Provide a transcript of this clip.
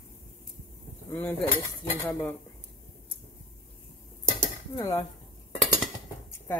I'm going to let this steam for about another 5